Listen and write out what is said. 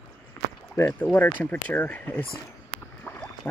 But the water temperature is